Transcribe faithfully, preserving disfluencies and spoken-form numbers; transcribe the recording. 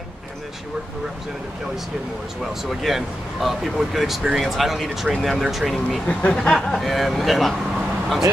And then she worked for Representative Kelly Skidmore as well. So again, uh, people with good experience. I don't need to train them, they're training me. And, and I'm